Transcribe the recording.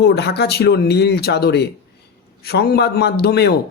ঢাকা ছিল নীল চাদরে। সংবাদ মাধ্যমেও।